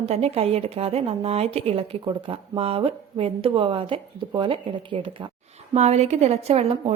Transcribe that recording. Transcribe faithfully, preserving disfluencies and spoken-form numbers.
തന്നെ കൈയെടുക്കാതെ നന്നായിട്ട് ഇളക്കി കൊടുക്കാം. മാവ് വെന്തു പോവാതെ ഇതുപോലെ ഇളക്കിയെടുക്കാം. മാവിലേക്ക് തിളച്ച വെള്ളം.